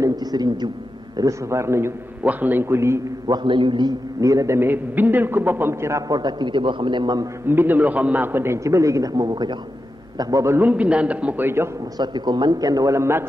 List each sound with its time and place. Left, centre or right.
0.0 s a man's voice: right
1.1 s a man's voice: right
2.2 s a man's voice: right
3.3 s a man's voice: right
4.2 s a man's voice: right
4.6 s a man's voice: right
6.1 s a man's voice: right
7.4 s a man's voice: right
8.6 s a man's voice: right
10.6 s a woman's voice: centre
11.4 s a man's voice: right
12.0 s a man's voice: right